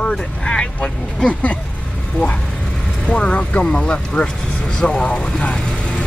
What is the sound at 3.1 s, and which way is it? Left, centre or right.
Speech, left.